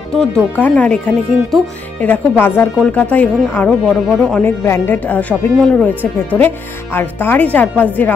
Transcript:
দোকান। আর এখানে কিন্তু দেখো বাজার কলকাতা এবং আরো বড় বড় অনেক ব্র্যান্ডেড শপিং মলও রয়েছে ভেতরে। আর তারই চারপাশ দিয়ে।